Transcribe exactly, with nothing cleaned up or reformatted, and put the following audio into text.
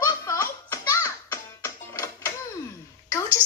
Wolfo, stop! Hmm. Go to